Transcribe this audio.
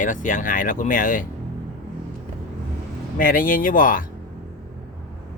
แล้วเสียงหายแล้วคุณแม่เอ้ย แม่ได้ยินอยู่บ่?